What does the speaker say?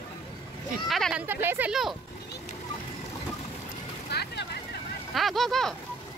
అది అంత ప్లేస్ వెళ్ళు. Go go.